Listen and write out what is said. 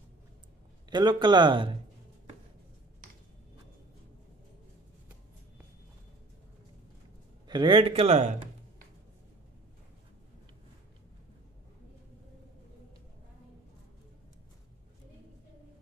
Yellow color, red color.